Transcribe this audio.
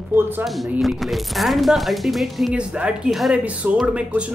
सा नहीं निकले। And the ultimate thing is that कि हर एपिसोड में कुछ।